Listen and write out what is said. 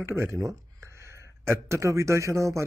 වැටෙනවා. ඇත්තටම විදර්ශනාව.